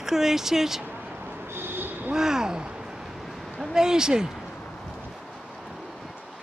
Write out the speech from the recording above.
Decorated. Wow, amazing.